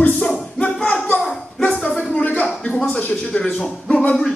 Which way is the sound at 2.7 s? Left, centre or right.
Centre.